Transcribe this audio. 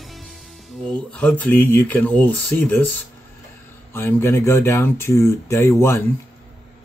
Well, hopefully you can all see this. I'm going to go down to day one.